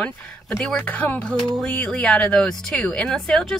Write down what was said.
But they were completely out of those too. And the sale just